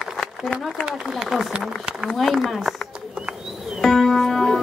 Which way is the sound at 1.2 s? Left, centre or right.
Centre.